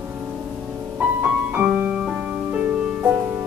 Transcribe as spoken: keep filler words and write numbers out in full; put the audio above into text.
(no speech)